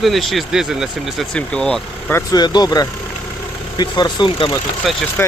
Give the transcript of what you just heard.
1,6 дизель на 77 кВт. Працює добре. Під форсунками тут все чисте.